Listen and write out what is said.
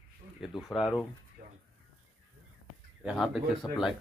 ये दूसरा रूम, यहाँ देखिए सप्लाई।